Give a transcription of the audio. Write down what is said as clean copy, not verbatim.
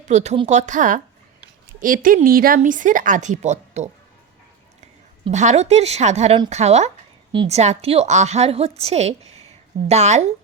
প্রথম কথা, এতে নিরামিষের আধিপত্য। ভারতের সাধারণ খাওয়া জাতীয় আহার হচ্ছে ডাল।